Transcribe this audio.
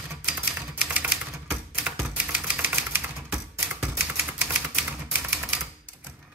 (no speech)